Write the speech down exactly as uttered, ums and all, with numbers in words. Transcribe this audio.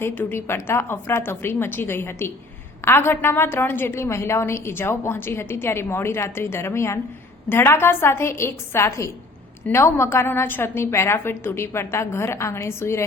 તૂટી પડતા અફરાતફરી મચી ગઈ હતી. આ ઘટનામાં ત્રણ જેટલી મહિલાઓને ઈજાઓ પહોંચી હતી. ત્યારે મોડી રાત્રિ દરમિયાન ધડાકા સાથે એક સાથે નવ મકાનોના છતની પેરાફિટ તૂટી પડતા ઘર આંગણે સૂઈ.